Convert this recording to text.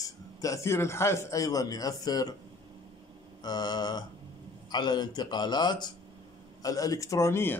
تأثير الحث أيضا يؤثر على الانتقالات الإلكترونية.